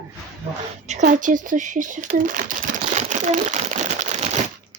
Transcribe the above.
Czekajcie, jest coś jeszcze w tym.